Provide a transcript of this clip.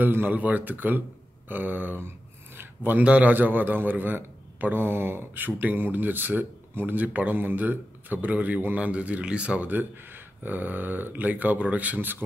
நல்வாழ்த்துக்கள். வந்தா ராஜாவாக தான் வருவேன். படம் ஷூட்டிங் முடிஞ்சிருச்சு. முடிஞ்சு படம் வந்து பிப்ரவரி 1ஆம் தேதி ரிலீஸ் ஆகுது. லைக்கா ப்ரொடக்ஷன்ஸ்க்கும்.